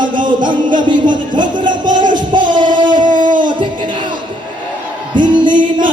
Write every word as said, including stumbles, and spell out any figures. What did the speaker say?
লাগাও দাঙ্গা বিবাদ ঝগড়া পরস্পর, ঠিক না? দিল্লি।